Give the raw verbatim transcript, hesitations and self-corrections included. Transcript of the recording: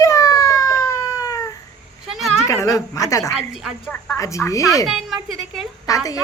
ಶನು. ಅಜ್ಜಿ ಕಣಲು, ಮಾತಾಡ. ಅಜ್ಜಿ, ಅಜ್ಜಿ. ಅಜ್ಜಿ. ತಾತ ಏನ್ ಮಾಡ್ತಿದೆ ಕೇಳು. ತಾತ.